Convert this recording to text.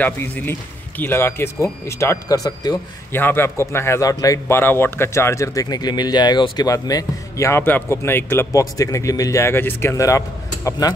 आप इजीली की लगा के इसको स्टार्ट कर सकते हो। यहाँ पे आपको अपना hazard light, 12 what का चार्जर देखने के लिए मिल जाएगा। उसके बाद में यहाँ पे आपको अपना एक ग्लव बॉक्स देखने के लिए मिल जाएगा, जिसके अंदर आप अपना